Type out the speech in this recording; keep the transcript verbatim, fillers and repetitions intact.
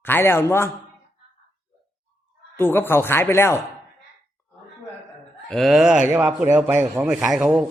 ขายแล้วแม่นบ่ ตู้กับเขาวขายไปแล้ว เอออย่าว่าผู้ใดเอาไปของไม่ขายเขา